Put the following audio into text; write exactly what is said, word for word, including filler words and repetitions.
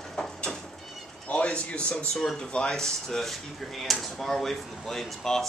Always use some sort of device to keep your hand as far away from the blade as possible.